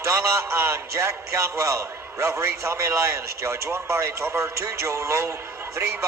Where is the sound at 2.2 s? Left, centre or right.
Right.